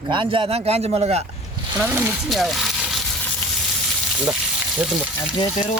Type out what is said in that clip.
காஞ்சா தான் காஞ்ச மிளகா, மிக்சிங் ஆகும். இந்த ஏற்றும்பா. அப்படியே தெரு.